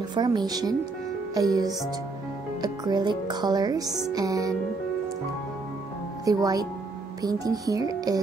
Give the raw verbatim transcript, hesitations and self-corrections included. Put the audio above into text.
Formation. I used acrylic colors, and the white painting here is.